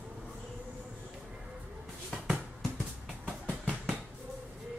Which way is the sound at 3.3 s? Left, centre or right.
Right.